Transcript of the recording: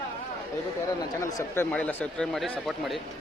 ದಯವಿಟ್ಟು ಯಾರು ನನ್ನ ಚಾನಲ್ ಸಬ್ಸ್ಕ್ರೈಬ್ ಮಾಡಿಲ್ಲ, ಸಬ್ಸ್ಕ್ರೈಬ್ ಮಾಡಿ, ಸಪೋರ್ಟ್ ಮಾಡಿ.